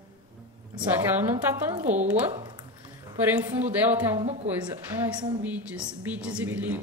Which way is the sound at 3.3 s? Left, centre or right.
Centre.